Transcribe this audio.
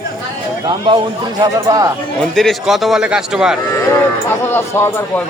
দাম বা 29,000 বা। 29। কত বলে কাস্টমার? 5,000 6,000 কয়।